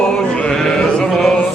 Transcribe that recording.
Боже.